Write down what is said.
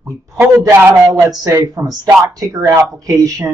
We pull data, let's say, from a stock ticker application.